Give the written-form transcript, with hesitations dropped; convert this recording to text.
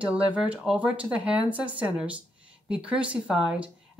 Delivered over to the hands of sinners, be crucified,